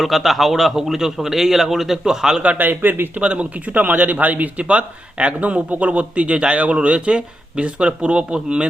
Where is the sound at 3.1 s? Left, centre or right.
Right.